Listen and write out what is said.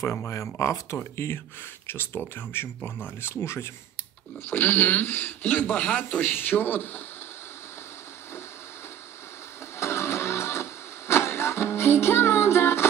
FM, AM, авто и частоты. В общем, погнали слушать. Фольклор. Ну і багато що. Hey, come on down.